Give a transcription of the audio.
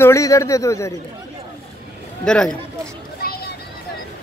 थोड़ी इधर दे दो, इधर इधर इधर आ जाओ।